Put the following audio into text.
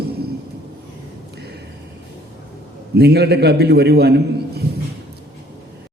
നിങ്ങളുടെ ക്ലബിൽ വരുവാനും.